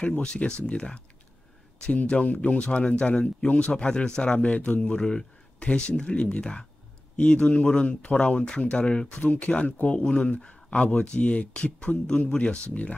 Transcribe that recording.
잘못이겠습니다. 진정 용서하는 자는 용서받을 사람의 눈물을 대신 흘립니다. 이 눈물은 돌아온 탕자를 부둥켜 안고 우는 아버지의 깊은 눈물이었습니다.